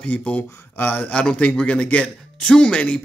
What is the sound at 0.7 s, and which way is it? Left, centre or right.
Speech, left.